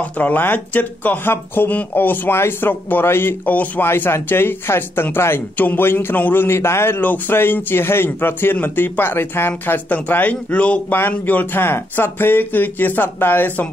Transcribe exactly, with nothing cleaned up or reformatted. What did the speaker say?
ត្រឡាច ជិតកោះហាប់ ឃុំអូស្វាយ ស្រុកបូរីអូស្វាយសែនជ័យ ខេត្តស្ទឹងត្រែង។ ជុំវិញក្នុងរឿងនេះដែរ លោកស្រេងជាហេង ប្រធានមន្ទីរបរិស្ថានខេត្តស្ទឹងត្រែង លោកបានយល់ថា សត្វភេគឺជាសត្វដែលសម្